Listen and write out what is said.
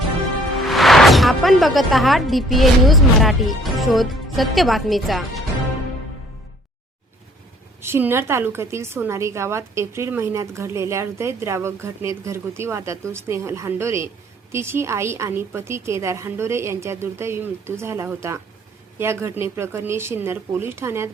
आपण बघत आहात DPA news Marathi, शोध सत्य बातमीचा. सिन्नर तालुक्यातील सोनारी गावात एप्रिल महिन्यात घडलेल्या हृदयद्रावक घटनेत घरगुती वादातून स्नेहल हांडोरे, तिची आई आणि पती केदार हांडोरे यांचा दुर्दैवी मृत्यू झाला होता. या घटनेप्रकरणी सिन्नर पोलीस ठाण्यात.